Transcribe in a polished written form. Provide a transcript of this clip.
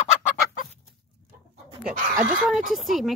Good. I just wanted to see, make